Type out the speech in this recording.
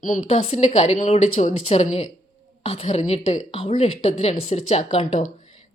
മുംതാസിന്റെ കാര്യങ്ങളോട് ചോദിച്ചറിഞ്ഞ് അതറിഞ്ഞിട്ട് അവളുടെ ഇഷ്ടത്തിനനുസരിച്ചാക്കാം കേട്ടോ.